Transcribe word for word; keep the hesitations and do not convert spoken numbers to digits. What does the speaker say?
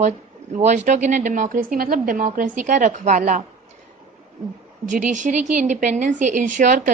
Watchdog in a democracy मतलब democracy का रखवाला। जुडिशरी की इंडिपेंडेंस ये इंश्योर।